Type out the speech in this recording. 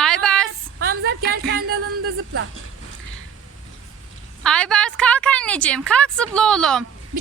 Aybars. Hamzat gel kendi alanında zıpla. Aybars kalk anneciğim. Kalk zıpla oğlum.